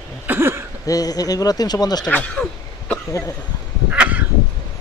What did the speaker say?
এগুলো 350 টাকা।